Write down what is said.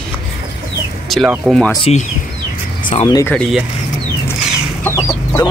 चलाको मासी सामने खड़ी है।